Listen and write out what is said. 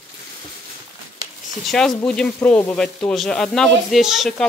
Сейчас будем пробовать тоже. Одна вот здесь.